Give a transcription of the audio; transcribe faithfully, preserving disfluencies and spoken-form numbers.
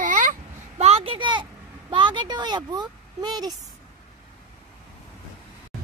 බාගෙට බාගෙට උයපු මිරිස්.